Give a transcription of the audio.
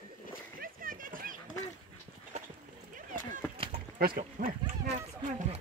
Frisco, come here. Max, come on.